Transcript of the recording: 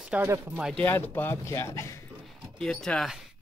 Start up with my dad's Bobcat. It